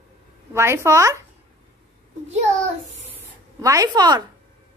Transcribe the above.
Y for? Yes. Y for?